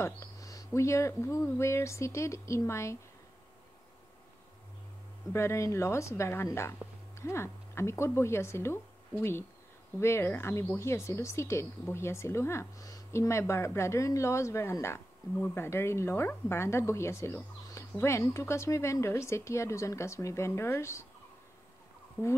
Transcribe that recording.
We were seated in my brother in law's veranda. হা, আমি ক'ত বহি আছিলোঁ? উই ৱেৰ, আমি বহি আছিলোঁ, চিটেড, বহি আছিলোঁ, হা, in my brother in law's veranda, মোৰ ব্ৰাদাৰ ইন লৰ বাৰাণ্ডাত বহি আছিলোঁ। When two Kashmiri vendors, যেতিয়া দুজন কাশ্মীৰী ভেণ্ডাৰ্ছ।